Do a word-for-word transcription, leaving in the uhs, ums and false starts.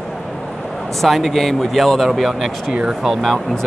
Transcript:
Signed a game with Yellow that'll be out next year called Mountains.